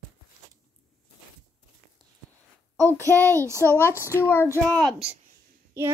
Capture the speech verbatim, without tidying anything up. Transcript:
Okay, so let's do our jobs.